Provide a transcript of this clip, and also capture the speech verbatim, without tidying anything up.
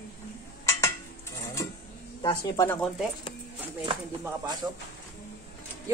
Ayan. Taas nyo pa ng konti. Pag medyo hindi makapasok.